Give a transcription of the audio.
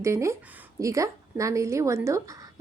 ಈಗ ನಾನಿಲ್ಲಿ ಒಂದು.